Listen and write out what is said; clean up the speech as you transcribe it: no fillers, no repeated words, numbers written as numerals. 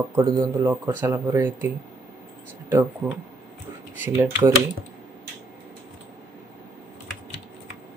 Lock କରିଦିଅନ୍ତୁ। Lock କରିସାରିଲା ପରେ ଏତିକି ସେଟଅପ୍କୁ ସିଲେକ୍ଟ କରି।